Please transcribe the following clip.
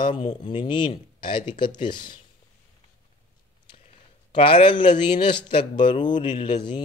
मुमिनीन आयत 31। क़ाल अल्लज़ीना इस्तकबरू।